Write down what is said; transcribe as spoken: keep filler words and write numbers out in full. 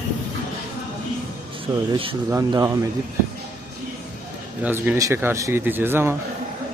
Şöyle şuradan devam edip biraz güneşe karşı gideceğiz ama.